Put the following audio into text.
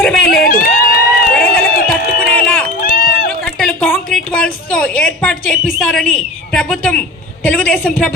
లేదు. వరదలకు తట్టుకునేలా పొర్లు కట్టలు కాంక్రీట్ వాల్స్తో ఏర్పాటు చేపిస్తారని ప్రభుత్వం, తెలుగుదేశం ప్రభుత్వం.